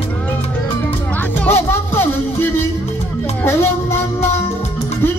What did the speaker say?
Ó bá ń bẹ̀rẹ̀ gidi, owó ńláńlá.